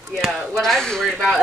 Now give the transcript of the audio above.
Yeah, what I'd be worried about.